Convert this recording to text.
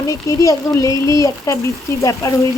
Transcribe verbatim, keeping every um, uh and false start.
অনেকেরই একদম লেই লেই একটা বৃষ্টির ব্যাপার হয়ে।